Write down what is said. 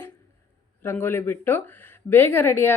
ರಂಗೋಲಿ ಬಿಟ್ಟು ಬೇಗ ರೆಡಿ.